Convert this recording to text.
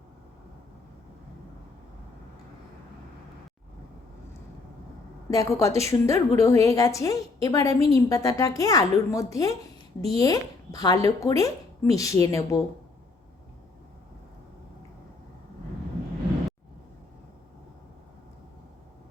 দেখো কত সুন্দর গুঁড়ো হয়ে গেছে। এবার আমি নিম পাতাটাকে আলুর মধ্যে দিয়ে ভালো করে মিশিয়ে নেব।